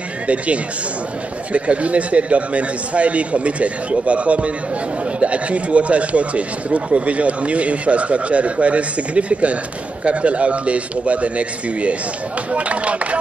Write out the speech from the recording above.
The jinx. The Kaduna State government is highly committed to overcoming the acute water shortage through provision of new infrastructure requiring significant capital outlays over the next few years.